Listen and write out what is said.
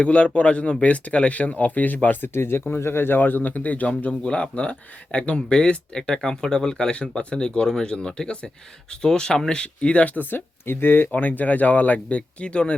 Regular পরার জন্য best collection, office, varsity যে কোনো জায়গায় যাওয়ার জন্য কিন্তু এই জমজমগুলো আপনারা একদম বেস্ট একটা কমফোর্টেবল কালেকশন পাচ্ছেন এই গরমের জন্য, ঠিক আছে? তো সামনে ঈদ আসতেছে, ঈদে অনেক জায়গায় যাওয়া লাগবে, কী ধরনের।